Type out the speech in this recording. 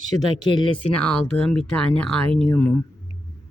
Şu da kellesini aldığım bir tane ayniyumum.